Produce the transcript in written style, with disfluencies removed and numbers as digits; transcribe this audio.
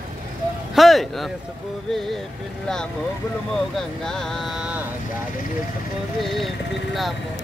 హే! వేసుకోవే పిల్ల మోగులు మోగంగా, గాజులేసుకోవే పిల్ల.